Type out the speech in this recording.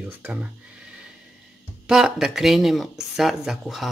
Jufkama. Pa da krenemo sa zakuhavanjem.